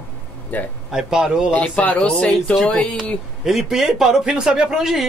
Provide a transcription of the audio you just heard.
É. Aí parou lá, Ele parou, sentou tipo, e. Ele parou porque ele não sabia pra onde ir.